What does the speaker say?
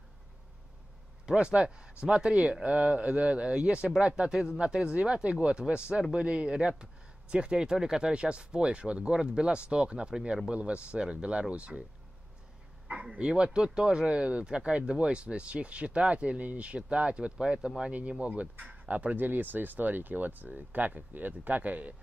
Просто смотри, если брать на 39 год, в СССР были ряд тех территорий, которые сейчас в Польше. Вот город Белосток, например, был в СССР, в Белоруссии. И вот тут тоже какая-то двойственность, их считать или не считать, вот поэтому они не могут определиться, историки, вот как.